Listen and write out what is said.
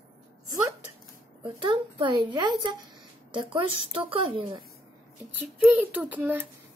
Вот, потом появляется такой штуковина. И теперь тут на